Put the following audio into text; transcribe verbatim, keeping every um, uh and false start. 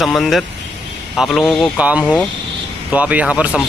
संबंधित आप लोगों को काम हो तो आप यहाँ पर।